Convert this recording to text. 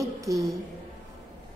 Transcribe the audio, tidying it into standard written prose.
K.